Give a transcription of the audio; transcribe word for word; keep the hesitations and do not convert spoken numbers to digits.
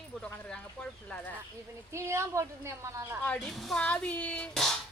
போட்டு உட்காந்துருக்காங்க, பொழப்பு இல்லாத. இப்போ நீ தீனி தான் போட்டுருந்தேம்மா நல்லா. அடி பாவி.